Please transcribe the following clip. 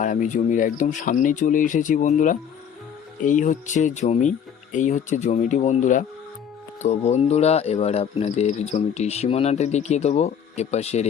আর আমি জমির একদম সামনেই চলে এসেছি বন্ধুরা। এই হচ্ছে জমি, এই হচ্ছে জমিটি বন্ধুরা। তো বন্ধুরা, এবার আপনাদের জমিটির সীমানাটা দেখিয়ে দেবো। এপাশের।